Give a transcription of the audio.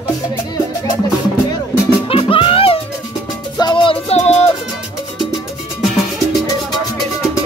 Sabor, sabor.